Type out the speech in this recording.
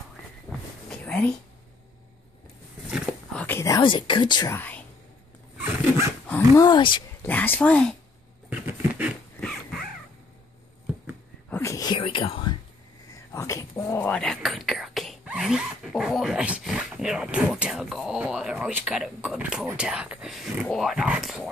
Okay, ready? Okay, that was a good try. Almost. Last one. Okay, here we go. Okay, oh, that good girl. Okay, ready? Oh, that's little pro tug. Oh, I always got a good pro tug. Oh, that.